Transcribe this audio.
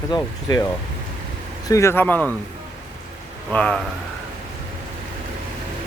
해서 주세요. 승용차 4만원. 와.